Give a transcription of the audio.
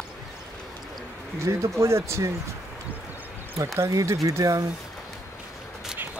इसलिए तो पो अच्छी है। भट्टा की ईंट फीटे हमें।